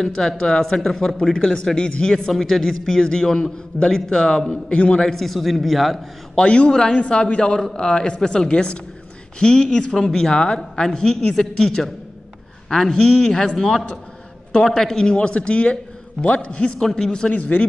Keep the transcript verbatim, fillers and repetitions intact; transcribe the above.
At uh, Center for Political Studies. He has submitted his P H D on Dalit um, human rights issues in Bihar. Ayub Rain Saab is our uh, special guest. He is from Bihar and he is a teacher, and he has not taught at university, but his contribution is very